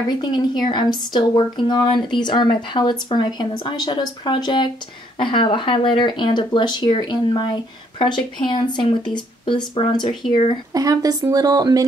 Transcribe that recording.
Everything in here I'm still working on. These are my palettes for my Pan Those Eyeshadows project. I have a highlighter and a blush here in my project pan. Same with this bronzer here. I have this little mini